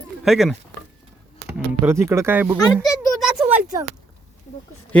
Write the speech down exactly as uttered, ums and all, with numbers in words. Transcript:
आहे का नाही? हम्म, परत इकडं काय बघू. ते दुधाचं वरचं. हे.